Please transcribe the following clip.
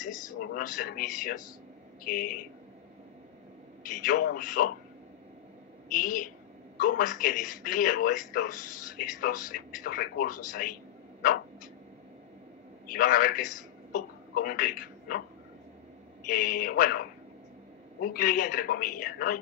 Algunos servicios que yo uso y cómo es que despliego estos recursos ahí, ¿no? Y van a ver que es con un clic, ¿no? Bueno, un clic entre comillas, ¿no?